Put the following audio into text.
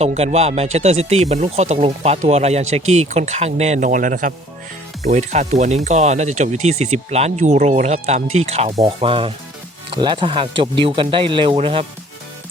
ตรงกันว่าแมนเชสเตอร์ซิตี้บรรลุข้อตกลงคว้าตัวรายานเชกี้ค่อนข้างแน่นอนแล้วนะครับ โดยค่าตัวนี้ก็น่าจะจบอยู่ที่ 40 ล้านยูโรนะครับตามที่ข่าวบอกมา และถ้าหากจบดีลกันได้เร็วนะครับ